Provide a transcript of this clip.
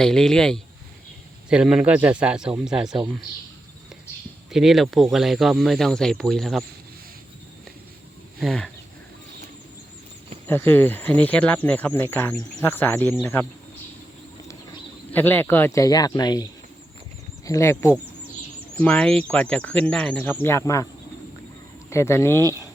เรื่อยๆ เสร็จแล้วมันก็จะสะสมสะสม ทีนี้เราปลูกอะไรก็ไม่ต้องใส่ปุ๋ยแล้วครับ นะ ก็คืออันนี้เคล็ดลับนะครับในการรักษาดินนะครับ แรกๆก็จะยากหน่อย แรกๆปลูก ไม้กว่าจะขึ้นได้นะครับ ยากมาก แต่ตอนนี้